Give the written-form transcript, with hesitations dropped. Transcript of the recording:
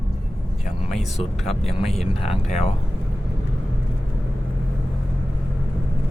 ยังไม่สุดครับยังไม่เห็นหางแถว